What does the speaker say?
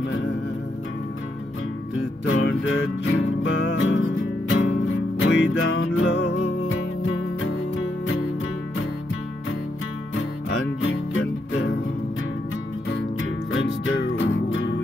Man to turn the jukebox way down low, and you can tell your friends they're.